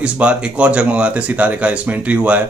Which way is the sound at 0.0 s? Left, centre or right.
Centre.